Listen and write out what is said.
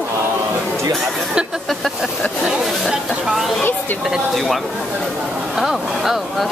Do you have it? He's stupid. Do you want? Oh.